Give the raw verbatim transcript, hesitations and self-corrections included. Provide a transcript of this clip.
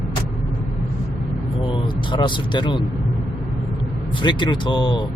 어, 달았을 때는 브레이크를 더.